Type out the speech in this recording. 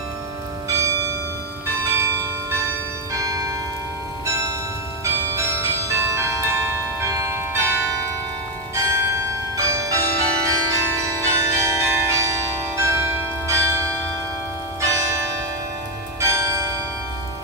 (no speech)